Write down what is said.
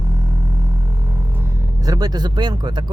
Зробити зупинку.